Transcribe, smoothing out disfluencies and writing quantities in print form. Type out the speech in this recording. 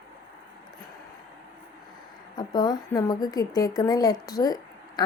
അപ്പോൾ നമുക്ക് കിട്ടിയേക്കുന്ന ലെറ്റർ.